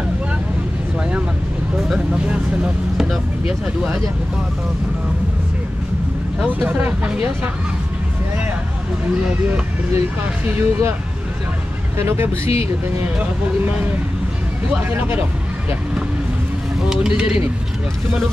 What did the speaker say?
Soalnya itu sendoknya sendok. Sendok biasa dua aja. Itu atau sendok besi? Tahu terserah yang biasa. Ya. Gila, dia berdedikasi juga. Sendoknya besi katanya. Apa gimana? Dua sendoknya dong. Ya. Oh, udah jadi nih. Ya. Cuma.